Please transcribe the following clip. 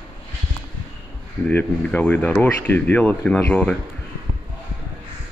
Две беговые дорожки, велотренажеры.